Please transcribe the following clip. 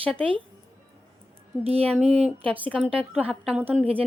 সাথেই দিয়ে আমি ক্যাপসিকামটা একটু হাফটা মতন ভেজে।